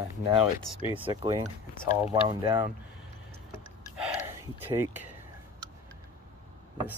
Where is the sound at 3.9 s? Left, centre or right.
Centre.